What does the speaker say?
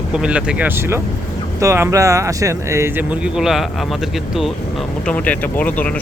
কুমিল্লা থেকে আসছিল। তো আমরা আসেন, এই যে মুরগিগুলা আমাদের কিন্তু মোটামুটি একটা বড় ধরনের।